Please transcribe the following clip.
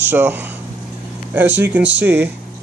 So, as you can see,